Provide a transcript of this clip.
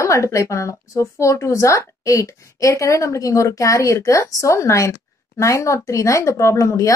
Multiply பண்ணணும். So 4 2s are 8. ஏற்கனவே நம்மளுக்கு இங்கே ஒரு கேரி இருக்கு. ஸோ 9 903 தான் இந்த ப்ராப்ளம் உடைய.